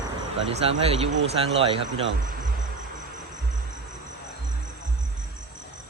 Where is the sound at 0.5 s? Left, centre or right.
Right.